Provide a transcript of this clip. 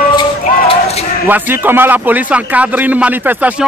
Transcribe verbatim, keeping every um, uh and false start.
Voici comment la police encadre une manifestation.